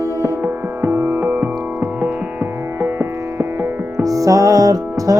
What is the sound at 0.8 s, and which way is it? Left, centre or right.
Music, right.